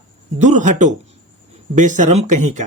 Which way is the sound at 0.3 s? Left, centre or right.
Right.